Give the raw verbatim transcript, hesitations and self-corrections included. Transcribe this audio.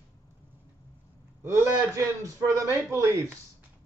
Legends for the Maple Leafs,